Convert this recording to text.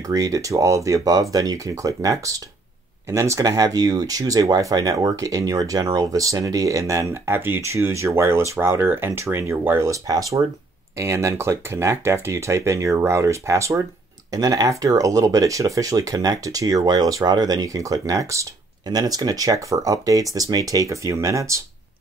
Agreed to all of the above, then you can click next. And then it's going to have you choose a Wi-Fi network in your general vicinity. And then after you choose your wireless router, enter in your wireless password. And then click connect after you type in your router's password. And then after a little bit, it should officially connect to your wireless router. Then you can click next. And then it's going to check for updates. This may take a few minutes.